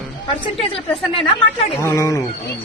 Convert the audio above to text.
Percentage ప్రసన్నేనా మాట్లాడింది? అవునవును.